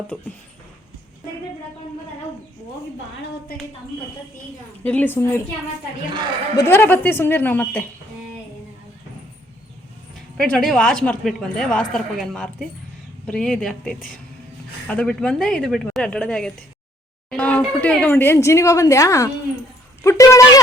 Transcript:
ಆತು. ಬಿಡಪ್ಪ ಅನ್ಬೋದಲ್ಲ, ಹೋಗಿ ಭಾಳ ಹೊತ್ತಾಗಿ ತಮ್ಮ ಬರ್ತತಿ ಈಗ. ಇರ್ಲಿ, ಸುಮ್ಮನಿರು. ಅದಕ್ಕೆ ಅಮ್ಮ ತಡಿಯಮ್ಮ ಹೋಗೋಣ. ಬುಧವಾರ ಬರ್ತೀವಿ, ಸುಮ್ಮನಿರು ನಾವು ಮತ್ತೆ. ಏ, ಏನಾಗಲ್ಲ. ಫ್ರೆಂಡ್ಸ್ ನೋಡಿ, ವಾಚ್ ಮರ್ತು ಬಿಟ್ಟು ಬಂದೆ. ವಾಚ್ ತರಕ್ಕೆ ಹೋಗ್ಯಾನ ಮಾರ್ತಿ. ಬರೀ ಇದು ಆಗ್ತೈತಿ. ಅದು ಬಿಟ್ಟು ಬಂದೆ, ಇದು ಬಿಟ್ಟು ಬಂದೆ, ಅಡ್ಡಾಡೋದೇ ಆಗೈತಿ. ಪುಟ್ಟಿ ಹೊರ್ಕೊಂಬಂಡಿ ಏನು? ಜೀನಿಗೆ ಹೋಗಿ ಬಂದ್ಯಾ ಪುಟ್ಟಿ ಒಳಗೆ?